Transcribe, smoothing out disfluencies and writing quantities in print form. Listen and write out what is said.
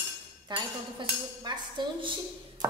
tá? Então, tô fazendo bastante.